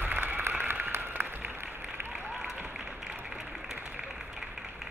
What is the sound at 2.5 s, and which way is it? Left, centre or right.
Applause, right.